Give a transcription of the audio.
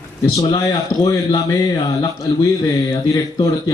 E sola e a tekoi el mla mei a lak cheleuid e a director er tia